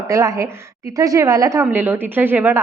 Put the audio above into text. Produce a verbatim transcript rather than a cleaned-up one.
Hotel आहे, तिथं जेवायला थांबलेलो. तिथलं जेवण.